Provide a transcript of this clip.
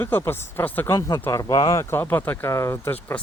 Zwykła prostokątna torba, klapa taka też.